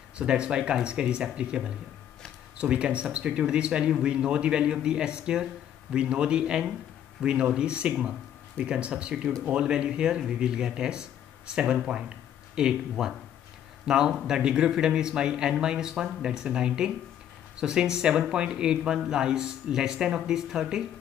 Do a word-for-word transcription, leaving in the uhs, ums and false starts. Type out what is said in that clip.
So that's why chi-square is applicable here. So we can substitute this value. We know the value of the S square, we know the n, we know the sigma. We can substitute all value here, we will get as seven point eight one. Now the degree of freedom is my n minus one, that's a nineteen. So since seven point eight one lies less than of this thirty,